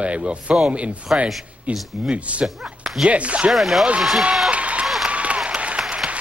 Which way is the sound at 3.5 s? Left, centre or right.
Centre.